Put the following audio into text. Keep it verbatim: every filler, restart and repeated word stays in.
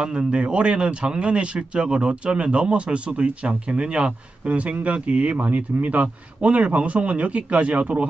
올해는 작년의 실적을 어쩌면 넘어설 수도 있지 않겠느냐 그런 생각이 많이 듭니다. 오늘 방송은 여기까지 하도록.